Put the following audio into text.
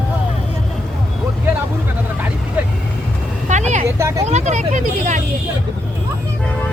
কালিয়া, ওগুলো তো রেখে দিবি গাড়ি।